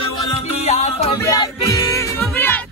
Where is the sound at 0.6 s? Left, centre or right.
Centre.